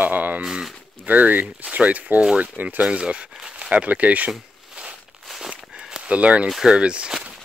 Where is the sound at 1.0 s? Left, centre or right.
Right.